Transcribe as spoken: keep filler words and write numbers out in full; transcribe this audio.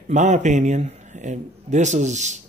My opinion, and this is